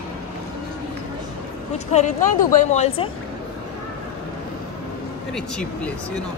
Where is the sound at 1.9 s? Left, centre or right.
Centre.